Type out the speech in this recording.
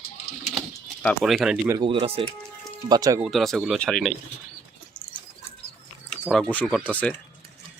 তারপরে এখানে ডিমের কবুতর আছে, বাচ্চা কবুতর আছে, ওগুলো ছাড়ি নাই, ওরা গোসল করতেছে।